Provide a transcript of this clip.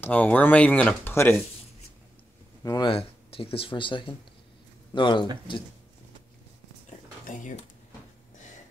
Oh, where am I even gonna put it? You wanna take this for a second? No, just, thank you.